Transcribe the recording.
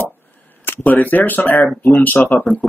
But if there's some Arab blew himself up in